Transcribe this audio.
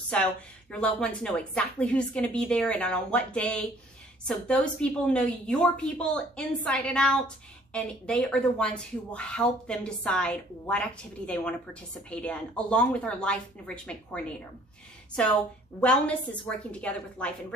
So your loved ones know exactly who's going to be there and on what day. So those people know your people inside and out, and they are the ones who will help them decide what activity they want to participate in, along with our life enrichment coordinator. So wellness is working together with life enrichment.